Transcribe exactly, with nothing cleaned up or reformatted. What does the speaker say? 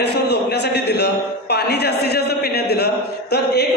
झोपण्यासाठी दिलं, पाणी जास्तीत जास्त पिण्यात दिलं तर एक.